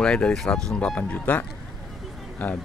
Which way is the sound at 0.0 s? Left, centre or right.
Centre.